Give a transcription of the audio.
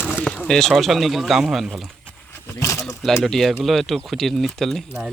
এই সকাল সকাল নিয়ে গেলে দাম হবে না ভালো। লাইলটিয়াগুলো একটু খুঁটিয়ে নিতে পারলে।